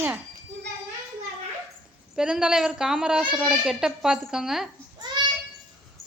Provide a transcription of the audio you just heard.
பெருந்தலைவர் காமராசரோட கெட்டப் பார்த்துக்கோங்க.